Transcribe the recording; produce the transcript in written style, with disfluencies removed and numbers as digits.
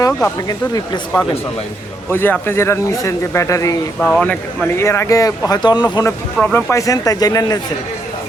হোক আপনি কিন্তু রিপ্লেস পাবেন। ইনশাল্লাহ, ইনশাল্লাহ। ওই যে আপনি যেটা নিছেন যে ব্যাটারি বা অনেক, মানে এর আগে হয়তো অন্য ফোনে প্রবলেম পাইছেন, তাই জেনে নিয়েছেন।